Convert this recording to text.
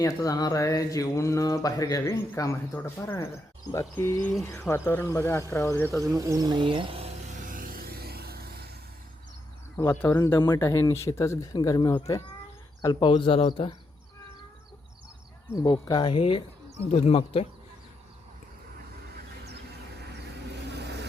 मी आता जाणार आहे जेवून बाहेर गावी, काम आहे थोडंफार. बाकी वातावरण बघा, 11 वाजलेत, अजून ऊन नाही आहे. वातावरण दमट आहे, निश्चितच गरमी होते. काल पाऊस झाला होता. बोका आहे, दूध मागतोय.